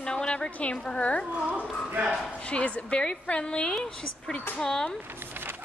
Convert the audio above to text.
No one ever came for her. She is very friendly. She's pretty calm.